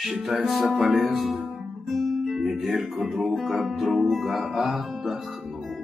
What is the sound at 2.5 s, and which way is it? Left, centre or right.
Music, centre.